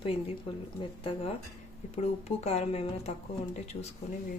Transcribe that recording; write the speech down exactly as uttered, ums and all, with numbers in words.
పోయింది ఫుల్ మెత్తగా. ఇప్పుడు ఉప్పు కారం ఏమైనా తక్కువ ఉంటే చూసుకొని.